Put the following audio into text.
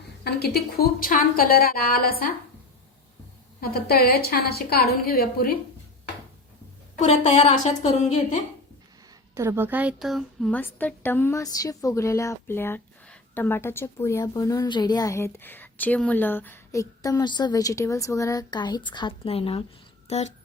आणि किती खूप छान कलर लाल असा. आता तळले छान अशी काढून घेऊया पुरी. पुऱ्या तयार अशाच करून घेते. तर बघा, इथं मस्त टम्मशी फुगलेल्या आपल्या टमाट्याच्या पुऱ्या बनवून रेडी आहेत. जे मुलं एकदम असं व्हेजिटेबल्स वगैरे काहीच खात नाही ना, तर.